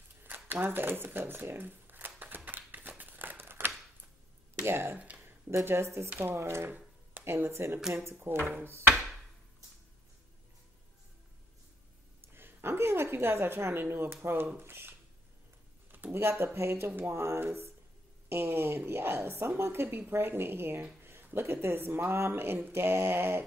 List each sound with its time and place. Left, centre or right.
0.2 s shuffling cards: right
4.6 s speech: right
6.0 s a woman's voice: right
6.3 s a woman's voice: right
8.9 s a sound: centre
12.2 s a sound: right
14.6 s a woman's voice: right